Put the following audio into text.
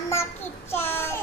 Kitchen.